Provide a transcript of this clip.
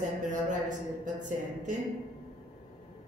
Sempre la privacy del paziente.